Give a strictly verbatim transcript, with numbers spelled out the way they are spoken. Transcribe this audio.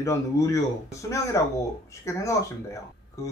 이런 의류, 수명이라고 쉽게 생각하시면 돼요. 그